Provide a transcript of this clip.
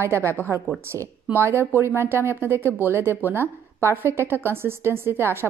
ময়দা ব্যবহার করছি। ময়দার পরিমাণটা আমি আপনাদেরকে বলে দেব না, পারফেক্ট একটা কনসিস্টেন্সিতে আসা।